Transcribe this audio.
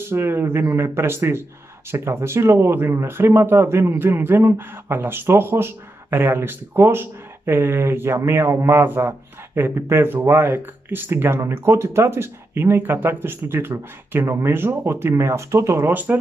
Δίνουν πρεστίζ σε κάθε σύλλογο, δίνουν χρήματα, δίνουν, δίνουν, δίνουν, αλλά στόχος ρεαλιστικός για μια ομάδα επίπεδου ΑΕΚ στην κανονικότητά της είναι η κατάκτηση του τίτλου. Και νομίζω ότι με αυτό το ρόστερ.